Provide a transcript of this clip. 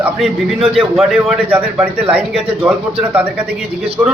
আপনি বিভিন্ন যে ওয়ার্ডে ওয়ার্ডে যাদের বাড়িতে লাইন গেছে, জল পড়ছে না, তাদের কাছে গিয়ে জিজ্ঞেস করুন।